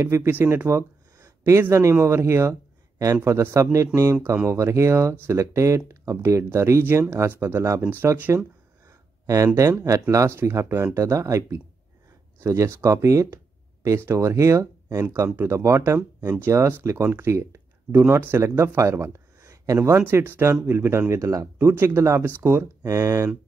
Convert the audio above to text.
VPC network, paste the name over here, and for the subnet name, come over here, select it, update the region as per the lab instruction, and then at last we have to enter the IP. So just copy it, paste over here, and come to the bottom and just click on create. Do not select the firewall. And once it's done, we'll be done with the lab. Do check the lab score and